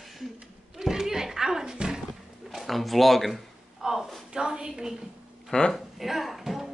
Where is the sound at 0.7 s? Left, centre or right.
Centre.